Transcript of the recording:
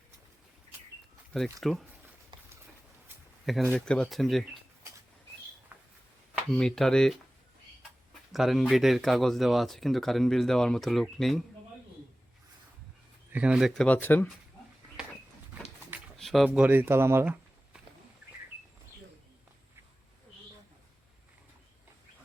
আর একটু এখানে দেখতে পাচ্ছেন যে মিটারে কারেন্ট বিলের কাগজ দেওয়া আছে, কিন্তু কারেন্ট বিল দেওয়ার মতো লোক নেই। এখানে দেখতে পাচ্ছেন সব ঘরেই তালা মারা।